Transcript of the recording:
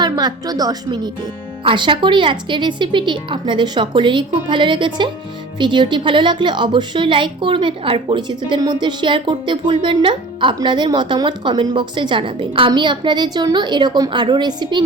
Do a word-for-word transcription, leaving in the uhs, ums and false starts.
আর মাত্র দশ মিনিটে। আশা করি আজকের রেসিপিটি আপনাদের সকলেরই খুব ভালো লেগেছে। ভিডিওটি ভালো লাগলে অবশ্যই লাইক করবেন আর পরিচিতদের মধ্যে শেয়ার করতে ভুলবেন না। আপনাদের মতামত কমেন্ট বক্সে জানাবেন। আমি আপনাদের জন্য এরকম আরও রেসিপি।